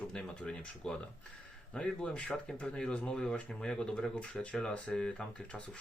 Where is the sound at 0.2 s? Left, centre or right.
Left.